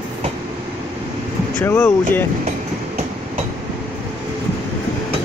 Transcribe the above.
全卫五街。